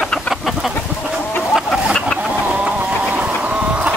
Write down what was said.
(no speech)